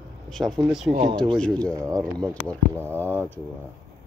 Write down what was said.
باش يعرفوا الناس فين كاين التواجد. الرمان تبارك الله.